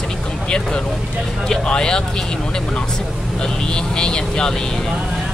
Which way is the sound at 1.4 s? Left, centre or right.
Centre.